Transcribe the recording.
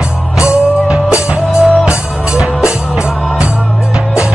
Oh, I'm still alive.